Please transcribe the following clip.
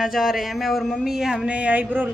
जा रहे हैं मैं और मम्मी। ये हमने आईब्रो।